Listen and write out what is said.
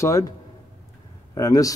Side. And this